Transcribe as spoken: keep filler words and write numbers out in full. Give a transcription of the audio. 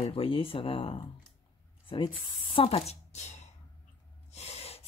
Vous voyez, ça va, ça va être sympathique.